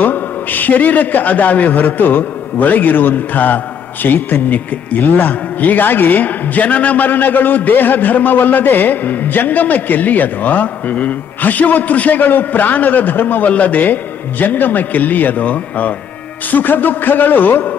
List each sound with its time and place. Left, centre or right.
0.0 s a man's voice: left